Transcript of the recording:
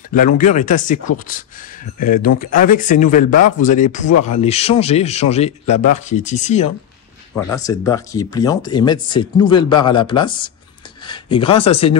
La longueur est assez courte. Donc avec ces nouvelles barres, vous allez pouvoir les changer la barre qui est ici, hein. Voilà, cette barre qui est pliante, et mettre cette nouvelle barre à la place. Et grâce à ces